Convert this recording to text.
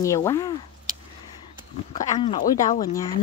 Nhiều quá, có ăn nổi đâu ở nhà.